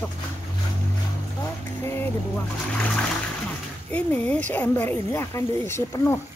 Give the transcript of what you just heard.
Oke, dibuang. Nah, ini si ember ini akan diisi penuh.